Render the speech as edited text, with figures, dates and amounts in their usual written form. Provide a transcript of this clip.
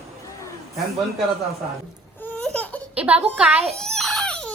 Fan बंद करायचा असा. ए बाबू, काय?